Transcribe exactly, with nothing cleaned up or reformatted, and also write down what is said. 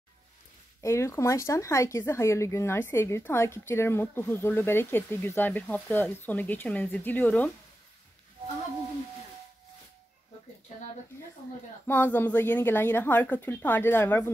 Eylül Kumaş'tan herkese hayırlı günler sevgili takipçilerim. Mutlu, huzurlu, bereketli, güzel bir hafta sonu geçirmenizi diliyorum. Aha buldum bir tane. Bakın kenardaki ne onları ben Mağazamıza yeni gelen yine harika tül perdeler var.